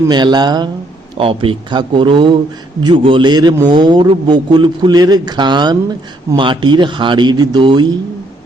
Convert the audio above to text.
মেলা। অপেক্ষা করো যুগলের মোর, বকুল ফুলের ঘ্রাণ, মাটির হাঁড়ির দই।